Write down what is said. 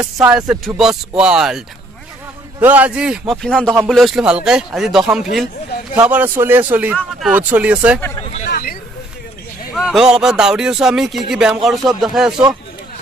চাই আছে ধ্ৰুৱছ ৱৰ্ল্ড। তো আজি মই ফিল্ডখন দেখাম বুলি কৈছিলোঁ ভালকে, আজি দেখাম ফিল্ড। চাব পাৰে চলি বহুত চলি আছে। তো অলপ দাউৰি আছো আমি, কি কি ব্যায়াম কৰোঁ চব দেখাই আছো।